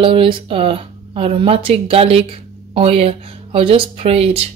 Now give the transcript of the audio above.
Lawry's aromatic garlic oil. I'll just spray it.